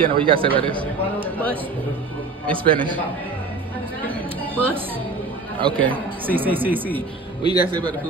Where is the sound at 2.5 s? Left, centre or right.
Centre.